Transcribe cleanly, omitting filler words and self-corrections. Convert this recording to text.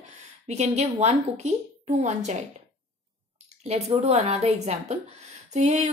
We can give one cookie to one child. Let's go to another example. So here you